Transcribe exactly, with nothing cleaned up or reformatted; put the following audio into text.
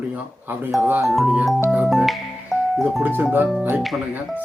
முடியும் அப்படிங்கிறது தான் என்னுடைய கருத்து. இதை பிடிச்சிருந்தா லைக் பண்ணுங்கள்.